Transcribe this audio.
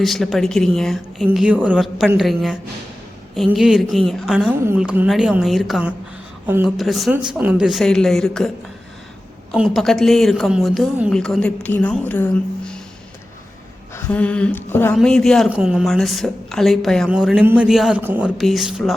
காலேஜில் படிக்கிறீங்க, எங்கேயோ ஒரு ஒர்க் பண்ணுறீங்க, எங்கேயோ இருக்கீங்க. ஆனால் உங்களுக்கு முன்னாடி அவங்க இருக்காங்க. அவங்க ப்ரெசன்ஸ் உங்கள் பிசைடில் இருக்குது. அவங்க பக்கத்துலேயே இருக்கும் போது உங்களுக்கு வந்து எப்படின்னா ஒரு அமைதியாக இருக்கும். உங்கள் மனசு அலைப்பாயாமல் ஒரு நிம்மதியாக இருக்கும், ஒரு பீஸ்ஃபுல்லாக.